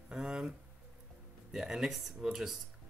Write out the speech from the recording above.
Yeah, and next we'll just